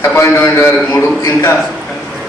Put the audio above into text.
Appointment వారికి 3, ఇంకా.